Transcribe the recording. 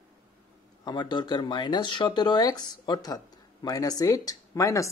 আমার দরকার -17x, অর্থাৎ -8 মাইনাস।